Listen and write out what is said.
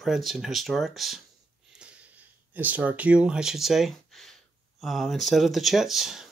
Prints and Historics. HistoriQ, I should say, instead of the chits.